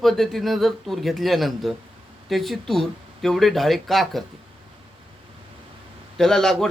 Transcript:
पद्धतीनं जर तूर घेतल्यानंतर त्याची तूर तेवढे ढाळे का करते? त्याला लागवड.